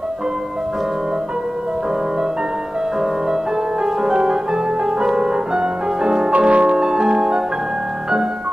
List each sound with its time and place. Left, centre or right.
3.8 s music: centre
6.3 s music: right
6.8 s music: centre